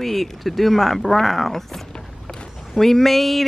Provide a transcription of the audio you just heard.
Week to do my brows. We made